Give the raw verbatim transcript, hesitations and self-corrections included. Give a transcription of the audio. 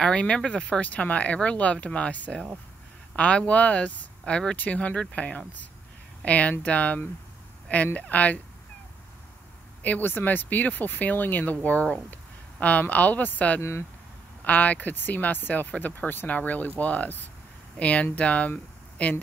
I remember the first time I ever loved myself. I was over two hundred pounds, and, um, and I, it was the most beautiful feeling in the world. Um, all of a sudden, I could see myself for the person I really was, and, um, and.